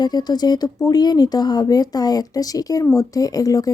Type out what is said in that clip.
এটাকে তো যেহেতু পুড়িয়ে নিতে হবে, তাই একটা শিকের মধ্যে এগুলোকে।